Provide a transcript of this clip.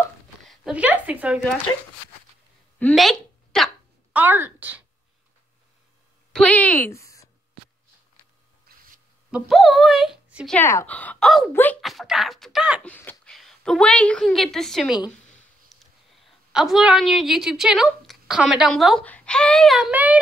Love you guys. Thanks so much for watching. Make the art. Please. Bye-bye. See you out. Oh, wait. I forgot. The way you can get this to me. Upload on your YouTube channel. Comment down below. Hey, I made